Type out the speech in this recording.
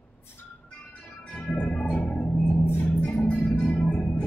(no speech)